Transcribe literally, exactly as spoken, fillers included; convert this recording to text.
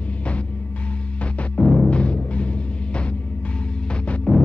(no speech)